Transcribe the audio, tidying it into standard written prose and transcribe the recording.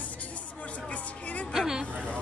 This is more sophisticated, but